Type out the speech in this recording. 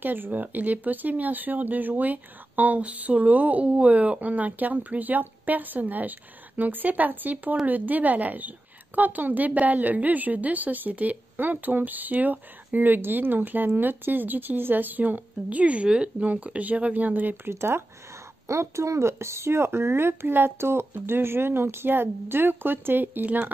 4 joueurs. Il est possible bien sûr de jouer en solo où on incarne plusieurs personnages. Donc c'est parti pour le déballage. Quand on déballe le jeu de société, on tombe sur le guide, donc la notice d'utilisation du jeu, donc j'y reviendrai plus tard. On tombe sur le plateau de jeu, donc il y a deux côtés, il a